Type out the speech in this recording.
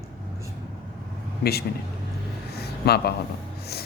20 minute মাপা হলো।